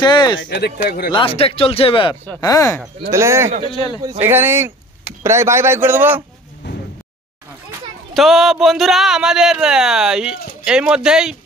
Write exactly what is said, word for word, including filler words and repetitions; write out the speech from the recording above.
শেষ, last take চলছে এবার। হ্যাঁ, তাহলে এখানেই প্রায় বাই বাই করে দেবো। তো বন্ধুরা, আমাদের এই মধ্যেই।